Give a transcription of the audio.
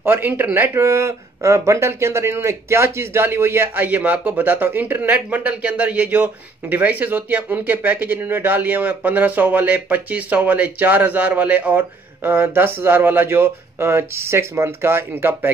और internet bundle के अंदर इन्होंने क्या चीज़ डाली हुई है, आइए मैं आपको बताता हूँ। इंटरनेट बंडल के अंदर ये जो डिवाइसेस होती हैं उनके पैकेज इन्होंने डाल लिए हुए हैं, 1500 वाले, 2500 वाले, 4000 वाले और 10,000 वाला जो 6 मंथ का इनका।